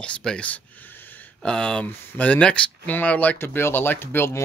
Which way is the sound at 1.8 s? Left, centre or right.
Left.